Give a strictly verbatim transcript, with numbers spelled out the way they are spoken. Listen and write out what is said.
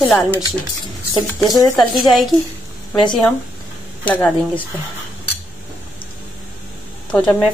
लाल मिर्ची जब जैसे जैसे तलती जाएगी वैसे हम लगा देंगे इस पर। तो जब मैं।